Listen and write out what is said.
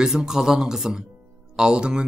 Өзім қаланың қызымын. Ауылдың.